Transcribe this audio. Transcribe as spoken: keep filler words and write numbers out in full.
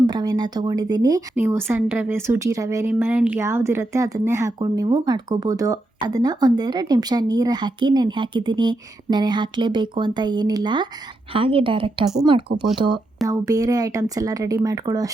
ರವೆನ ತೊಗೊಂಡಿದ್ದೀನಿ. ನೀವು ಸಣ್ಣ ರವೆ, ಸೂಜಿ ರವೆ, ನಿಮ್ಮ ಮನೇಲಿ ಯಾವುದಿರುತ್ತೆ ಅದನ್ನೇ ಹಾಕ್ಕೊಂಡು ನೀವು ಮಾಡ್ಕೋಬೋದು. ಅದನ್ನು ಒಂದೆರಡು ನಿಮಿಷ ನೀರು ಹಾಕಿ ನೆನೆ ಹಾಕಿದ್ದೀನಿ. ನೆನೆ ಹಾಕಲೇಬೇಕು ಅಂತ ಏನಿಲ್ಲ, ಹಾಗೆ ಡೈರೆಕ್ಟಾಗೂ ಮಾಡ್ಕೋಬೋದು. ನಾವು ಬೇರೆ ಐಟಮ್ಸ್ ಎಲ್ಲ ರೆಡಿ ಮಾಡ್ಕೊಳ್ಳೋ.